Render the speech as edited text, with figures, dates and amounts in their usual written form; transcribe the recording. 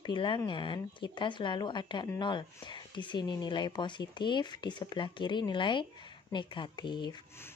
Bilangan kita selalu ada 0. Di sini nilai positif, di sebelah kiri nilai negatif.